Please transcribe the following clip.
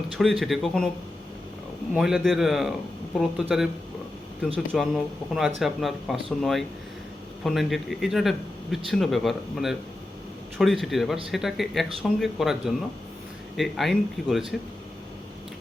ছড়িয়ে ছিটিয়ে, কখনো মহিলাদের উপর অত্যাচারে 354, কখনো আছে আপনার 509, 498, এই জন্য একটা বিচ্ছিন্ন ব্যাপার, মানে ছড়িয়ে ছিটিয়ে ব্যাপার। সেটাকে একসঙ্গে করার জন্য এই আইন কী করেছে?